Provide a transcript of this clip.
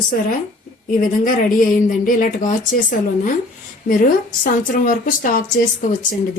చూసారా, ఈ విధంగా రెడీ అయిందండి. ఇలాంటి గాజు సీసాలోన మీరు సంవత్సరం వరకు స్టాక్ చేసుకోవచ్చండి.